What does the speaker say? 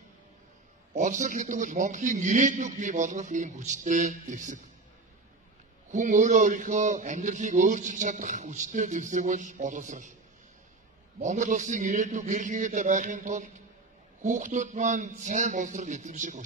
Боловсрол гэдэг бол Монголын ирээдүйг бий болгох ийм хүчтэй зэвсэг. Хүн өөрөө өөрийнхөө амьдралыг өөрчилж чадах хүчтэй зэвсэг бол боловсрол. Монгол улсын ирээдүй гэрэл гэгээтэй байхын тулд хүүхдүүд маань сайн боловсрол эзэмших.